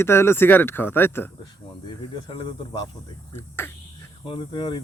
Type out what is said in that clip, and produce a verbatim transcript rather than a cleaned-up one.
এটা হলো সিগারেট খাওয়া, তাই তো? সুমন দিয়ে ভিডিও ছাড়লে তো তোর বাপও দেখবি। সুমন তুই।